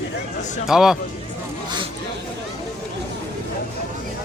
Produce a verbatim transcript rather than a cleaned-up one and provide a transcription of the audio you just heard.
Tamam.